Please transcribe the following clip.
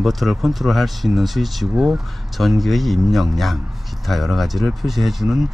인버터를 컨트롤 할 수 있는 스위치고 전기의 입력량, 기타 여러 가지를 표시해주는.